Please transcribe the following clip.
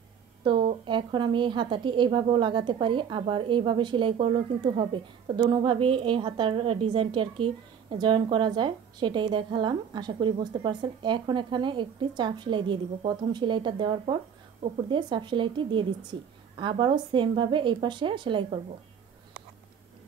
তো এখন আমি এই হাতাটি এইভাবেও লাগাতে পারি, আবার এইভাবে সেলাই করলেও কিন্তু হবে। তো দোনোভাবেই এই হাতার ডিজাইনটি আর কি জয়েন করা যায়, সেটাই দেখালাম, আশা করি বুঝতে পারছেন। এখন এখানে একটি চাপ সেলাই দিয়ে দিব। প্রথম সেলাইটা দেওয়ার পর উপর দিয়ে চাপ সেলাইটি দিয়ে দিচ্ছি, আবারও সেমভাবে এই পাশে সেলাই করব।